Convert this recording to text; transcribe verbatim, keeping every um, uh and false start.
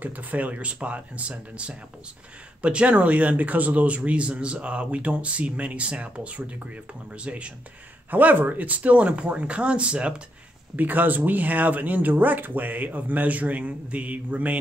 At the failure spot and send in samples. But generally then, because of those reasons, uh, we don't see many samples for degree of polymerization. However, it's still an important concept because we have an indirect way of measuring the remaining